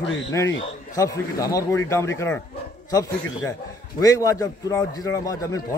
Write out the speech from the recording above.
नैनी सब स्वीकृत, हमारे रोड डामरीकरण सब स्वीकृत है। वो एक बार जब चुनाव जीतना बाद जब।